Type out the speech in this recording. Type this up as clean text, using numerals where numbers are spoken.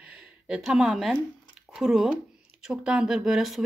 Tamamen kuru. Çoktandır böyle su.